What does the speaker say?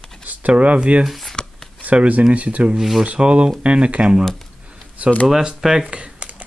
Staravia, Cyrus Initiative Reverse Holo, and a Camera. So the last pack.